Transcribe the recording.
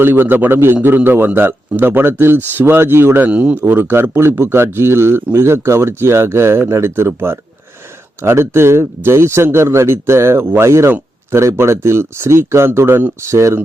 வெளிவந்த படம் எங்கிருந்தோ வந்தால். இந்த படத்தில் சிவாஜியுடன் ஒரு கற்பழிப்பு காட்சியில் மிக கவர்ச்சியாக நடித்திருப்பார். அடுத்து ஜெய்சங்கர் நடித்த வைரம் திரைப்படத்தில் ஸ்ரீகாந்துடன் சேர்ந்து.